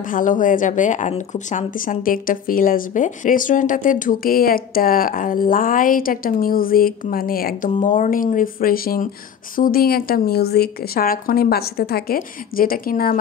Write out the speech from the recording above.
ভালো হয়ে যাবে অ্যান্ড খুব শান্তি শান্তি একটা ফিল আসবে। রেস্টুরেন্টটাতে ঢুকেই একটা লাইট একটা মিউজিক, মানে একদম morning refreshing soothing একটা মিউজিক সারাক্ষণই বাজাতে থাকে, যেটা কিনা।